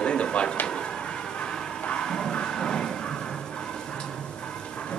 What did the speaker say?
இந்த பாட்டு.